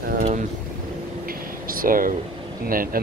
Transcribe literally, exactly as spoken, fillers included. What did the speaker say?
Um, so, and then and.